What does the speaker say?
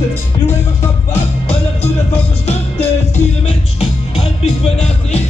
Die Raver stopfen ab, weil dazu der Song bestimmt ist. Viele Menschen halten mich für ein Atheist.